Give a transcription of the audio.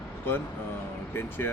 पण त्यांच्या.